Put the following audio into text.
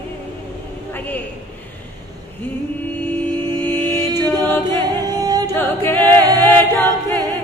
Lagi. Hi doge doge doge.